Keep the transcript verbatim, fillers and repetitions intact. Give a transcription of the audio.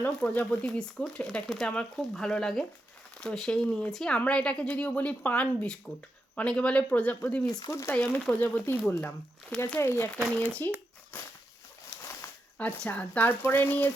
প্রজাপতি বিস্কুট, এটা খেতে আমার খুব ভালো লাগে, তো সেই নিয়েছি। আমরা এটাকে যদিও বলি পান বিস্কুট, অনেকে বলে প্রজাপতি বিস্কুট, তাই আমি প্রজাপতিই বললাম, ঠিক আছে। এই একটা নিয়েছি। আচ্ছা, তারপরে নিয়েছি।